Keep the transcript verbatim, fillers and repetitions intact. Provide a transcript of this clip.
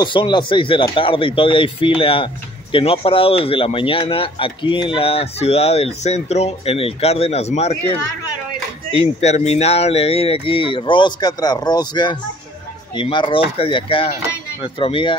Son las seis de la tarde y todavía hay fila que no ha parado desde la mañana aquí en la ciudad del centro, en el Cárdenas Market. Interminable, mire aquí, rosca tras rosca y más roscas. Y acá nuestra amiga.